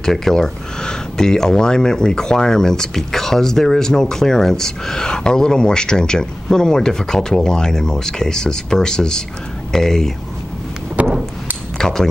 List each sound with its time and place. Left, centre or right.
0.0 s speech: centre
11.0 s a sound: right
11.8 s speech: centre